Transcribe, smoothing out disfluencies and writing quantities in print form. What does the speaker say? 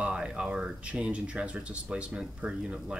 our change in transverse displacement per unit length.